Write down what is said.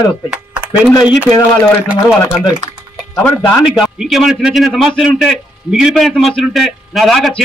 వస్తాయి పెండ్లు అయ్యి పేదవాళ్ళు ఎవరైతే ఉన్నారో వాళ్ళకందరికీ. కాబట్టి దాన్ని ఇంకేమైనా చిన్న చిన్న సమస్యలు ఉంటే, మిగిలిపోయిన సమస్యలు ఉంటే నా దాకా.